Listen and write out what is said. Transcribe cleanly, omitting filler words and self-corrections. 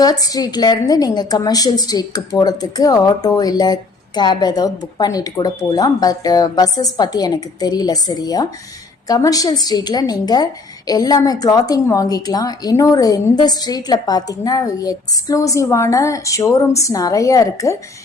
Search ஸ்ட்ரீட்லேருந்து நீங்கள் commercial ஸ்ட்ரீட்க்கு போகிறதுக்கு auto இல்லை கேப் ஏதாவது புக் பண்ணிட்டு கூட போகலாம். பட் பஸ்ஸஸ் பற்றி எனக்கு தெரியல சரியா. கமர்ஷியல் ஸ்ட்ரீட்டில் நீங்கள் எல்லாமே கிளாத்திங் வாங்கிக்கலாம். இன்னொரு இந்த ஸ்ட்ரீட்டில் பார்த்தீங்கன்னா எக்ஸ்க்ளூசிவான ஷோரூம்ஸ் நிறையா இருக்குது.